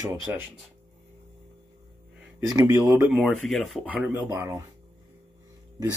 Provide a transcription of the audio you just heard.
Obsessions. This is going to be a little bit more if you get a 100 ml bottle. This